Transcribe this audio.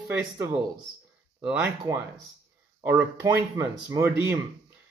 Festivals, likewise, are appointments, moedim,